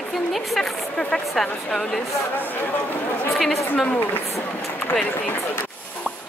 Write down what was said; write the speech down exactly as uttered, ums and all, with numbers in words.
Ik vind niks echt perfect staan of zo, dus misschien is het mijn mood. Ik weet het niet.